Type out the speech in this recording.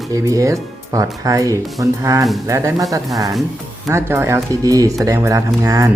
ABS ปลอดภัย ทนทาน และได้มาตรฐาน หน้าจอ LCD แสดงเวลาทำงาน